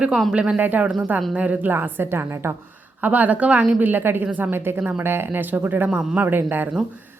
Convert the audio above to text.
ഒരു കോംപ്ലിമെന്റായിട്ട് അവിടെ നിന്ന് തന്ന ഒരു ഗ്ലാസ് സെറ്റാണ് കേട്ടോ. അപ്പോൾ അതൊക്കെ വാങ്ങി ബില്ലൊക്കെ അടിക്കുന്ന സമയത്തേക്ക് നമ്മുടെ നശ്വക്കുട്ടിയുടെ മമ്മ അവിടെ ഉണ്ടായിരുന്നു.